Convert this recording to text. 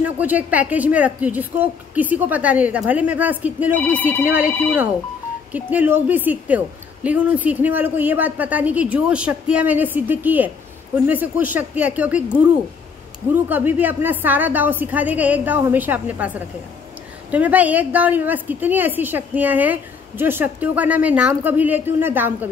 ना कुछ एक पैकेज में रखती हूँ जिसको किसी को पता नहीं रहता। भले मेरे पास कितने लोग भी सीखने वाले क्यों ना हो, कितने लोग भी सीखते हो, लेकिन उन सीखने वालों को ये बात पता नहीं कि जो शक्तियां मैंने सिद्ध की है उनमें से कुछ शक्तियां, क्योंकि गुरु कभी भी अपना सारा दाव सिखा देगा, एक दाव हमेशा अपने पास रखेगा। तो मेरे पास एक दाव नहीं, मेरे पास कितनी ऐसी शक्तियां हैं जो शक्तियों का ना मैं नाम कभी लेती हूँ ना दाम कभी।